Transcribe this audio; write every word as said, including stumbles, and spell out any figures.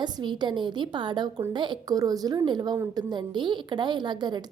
Sweet అనేది పాడవకుండా ఎక్కువ రోజులు నిల్వ ఉంటుందండి. ఇక్కడ ఇలా గరిటె.